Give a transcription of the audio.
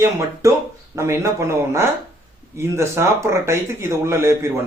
மட்டும் நம்ம என்ன பண்ணுவோம்னா இந்த சாப்பிட்ற டயத்துக்கு இதை உள்ள லேப்பிடுவோம்.